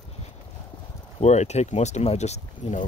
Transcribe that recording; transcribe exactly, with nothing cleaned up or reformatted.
Where I take most of my just, you know,